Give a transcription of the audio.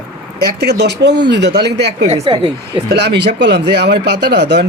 1 থেকে 10 পর্যন্ত দিতে, তাহলে কিন্তু এক পাইবে। একই। তাহলে আমি হিসাব করলাম যে আমার পাতাটা ধরেন।